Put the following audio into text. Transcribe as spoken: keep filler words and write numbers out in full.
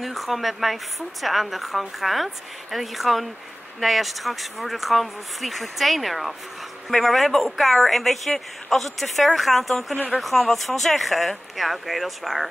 Nu gewoon met mijn voeten aan de gang gaat. En dat je gewoon, nou ja, straks wordt het gewoon, vliegt meteen eraf. Maar we hebben elkaar en weet je, als het te ver gaat, dan kunnen we er gewoon wat van zeggen. Ja, oké, dat is waar.